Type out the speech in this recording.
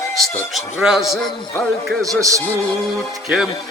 Stocz razem walkę ze smutkiem.